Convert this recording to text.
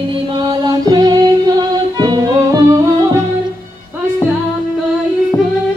Inima la trecător, vă așteaptă.